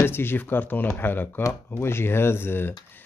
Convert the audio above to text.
تيجي في كرتونة بحال هكا، هو جهاز.